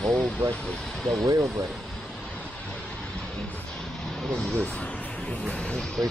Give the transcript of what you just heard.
Whole breakfast. The whale breakfast. What is this? This is